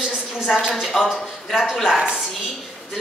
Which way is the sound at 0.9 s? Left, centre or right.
Centre.